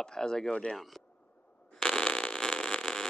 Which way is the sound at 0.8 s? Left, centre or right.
Centre.